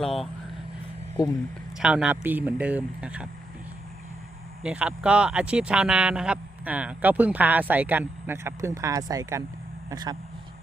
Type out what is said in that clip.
รอ กลุ่มชาวนาปีเหมือนเดิมนะครับ นี่ครับก็อาชีพชาวนานะครับ ก็พึ่งพาอาศัยกันนะครับ พึ่งพาอาศัยกันนะครับ